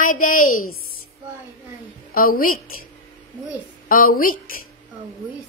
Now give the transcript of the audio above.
Days. 5 days. A week. Week. A week. A week.